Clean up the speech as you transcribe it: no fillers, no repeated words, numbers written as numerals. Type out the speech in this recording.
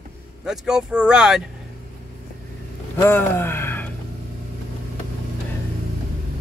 Let's go for a ride.